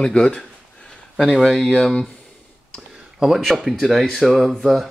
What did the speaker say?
Really good. Anyway, I went shopping today, so I've